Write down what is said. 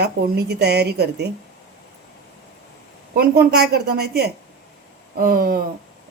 फोडणीची तयारी करते. कोण कोण काय करतं माहिती आहे?